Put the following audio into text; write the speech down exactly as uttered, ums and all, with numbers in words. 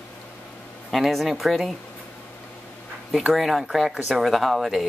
And isn't it pretty? Be great on crackers over the holidays.